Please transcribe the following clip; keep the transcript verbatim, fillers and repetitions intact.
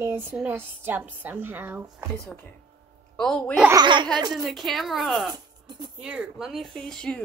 Is messed up somehow. It's okay. Oh wait, your head's in the camera. Here, let me face you.